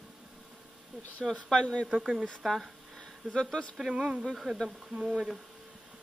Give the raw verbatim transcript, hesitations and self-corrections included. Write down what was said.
И все, спальные только места. Зато с прямым выходом к морю.